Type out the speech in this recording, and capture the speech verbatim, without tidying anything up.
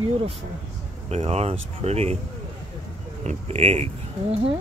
Beautiful. They are. It's pretty and big. Mm-hmm.